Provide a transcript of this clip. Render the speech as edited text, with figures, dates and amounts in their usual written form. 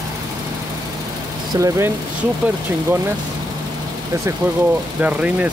Se le ven súper chingones ese juego de rines.